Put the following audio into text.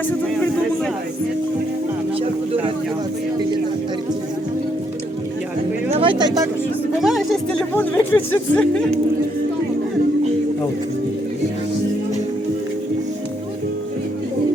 Що тут придумали? Сейчас буду раздеваться перед артистом. Давайте так, бо в мене зараз телефон виключиться.